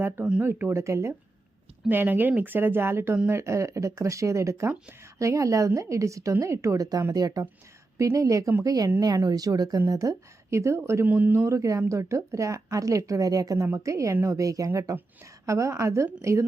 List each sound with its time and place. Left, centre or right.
0.4 s speech: right
1.9 s a woman's voice: right
7.1 s speech: right
7.9 s a woman's voice: right
8.6 s speech: right
10.5 s speech: right
11.0 s speech: right
11.3 s a woman's voice: right
13.7 s a woman's voice: right